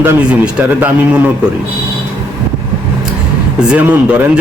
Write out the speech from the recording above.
দামি জিনিসটারে দামি মনে করি। যেমন ধরেন যে